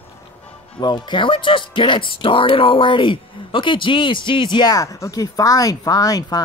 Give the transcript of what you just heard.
Well, can we just get it started already? Okay, geez, yeah. Okay, fine.